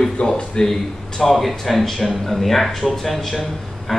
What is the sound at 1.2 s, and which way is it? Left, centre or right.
Speech, centre.